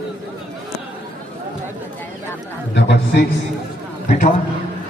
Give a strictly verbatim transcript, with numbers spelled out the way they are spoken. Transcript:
Number six Biton.